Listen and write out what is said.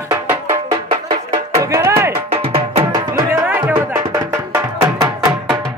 Lukhe rai. Lukhe rai khe ta.